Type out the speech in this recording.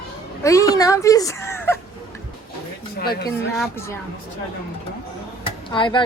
Ay, ne yapıyorsun? Bakın ne yapacağım. Ayberk.